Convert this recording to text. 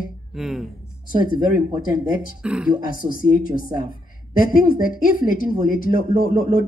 So it's very important that you associate yourself. The things that if letintfo leti lo.